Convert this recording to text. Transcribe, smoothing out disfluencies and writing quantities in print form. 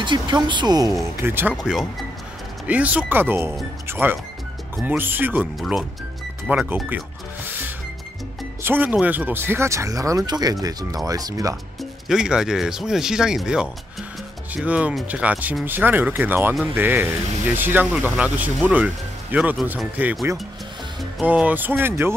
집 평수 괜찮고요. 인수가도 좋아요. 건물 수익은 물론 두말할 거 없고요. 송현동에서도 세가 잘 나가는 쪽에 이제 지금 나와 있습니다. 여기가 이제 송현시장인데요. 지금 제가 아침 시간에 이렇게 나왔는데 이제 시장들도 하나둘씩 문을 열어둔 상태이고요. 송현역.